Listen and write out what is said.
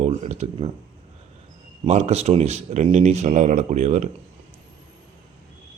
பவுல் எடுத்துக்கங்க. Marcus Stoinis 2 innings நல்லா விளையாடக்கூடியவர்.